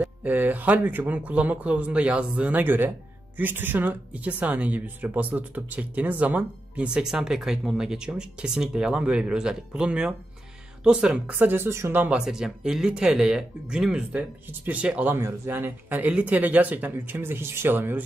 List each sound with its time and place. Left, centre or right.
0.2 s speech: right
11.3 s a man's voice: right
12.2 s speech: centre
15.1 s a man's voice: right